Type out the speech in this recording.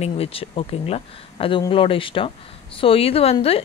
வச்சு, ஓகேங்களா? அது உங்களோட இஷ்டம். ஸோ இது வந்து